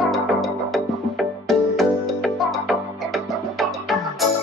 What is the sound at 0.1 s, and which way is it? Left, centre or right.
Music, centre.